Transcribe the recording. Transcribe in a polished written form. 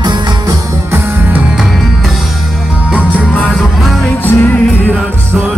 Conte mais uma mentira que sou.